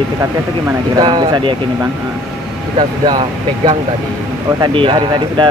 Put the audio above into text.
TKP atau gimana kira bisa diyakini, Bang? Kita sudah pegang tadi. Oh tadi, hari tadi sudah.